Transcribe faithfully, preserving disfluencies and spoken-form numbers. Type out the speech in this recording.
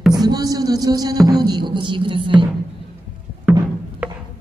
相撲所の庁舎の方にお越しください。